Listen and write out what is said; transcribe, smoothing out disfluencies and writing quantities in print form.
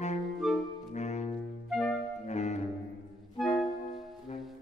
(no speech)